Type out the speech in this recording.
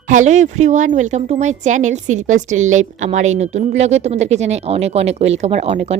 Hello everyone, welcome to my channel Shilpa's Daily Life. আমার এই নতুন ব্লগে তোমাদেরকে জানাই অনেক অনেক welcome আর অনেক অনেক।